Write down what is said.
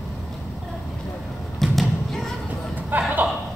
はい、外。